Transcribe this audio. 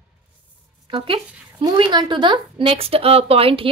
Okay, moving on to the next point.